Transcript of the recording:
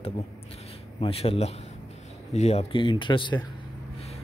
तब माशाल्लाह ये आपकी इंट्रेंस है।